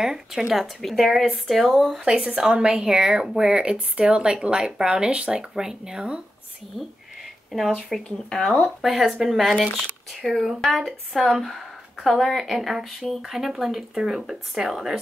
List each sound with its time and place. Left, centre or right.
0.0 s a woman's voice: centre
2.0 s a woman's voice: centre
7.5 s a woman's voice: centre
8.8 s a woman's voice: centre